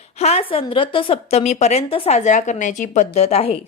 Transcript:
हा सण रथसप्तमीपर्यंत साजरा करण्याची पद्धत आहे.